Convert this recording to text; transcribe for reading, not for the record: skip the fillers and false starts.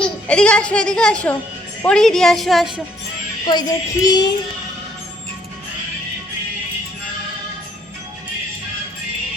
এদিকে আসো, এদিকে আসো, পরিয়ে দিয়ে আসো, আসো। কই দেখি।